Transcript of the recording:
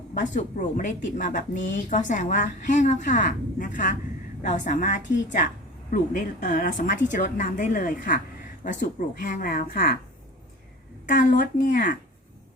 วัสดุปลูกไม่ได้ติดมาแบบนี้ก็แสดงว่าแห้งแล้วค่ะนะคะ เราสามารถที่จะปลูกได้เราสามารถที่จะรดน้ำได้เลยค่ะ วัสดุปลูกแห้งแล้วค่ะ การรดเนี่ย